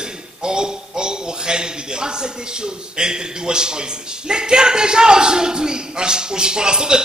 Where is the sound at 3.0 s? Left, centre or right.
Right.